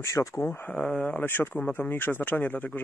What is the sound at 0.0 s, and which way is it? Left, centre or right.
Speech, left.